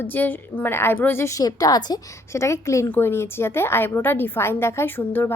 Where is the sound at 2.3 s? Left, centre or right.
Left.